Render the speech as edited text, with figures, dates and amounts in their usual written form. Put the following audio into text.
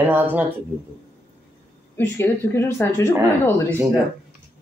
Ben ağzına tükürdüm. Üç kere tükürürsen çocuk böyle olur işte. Şimdi.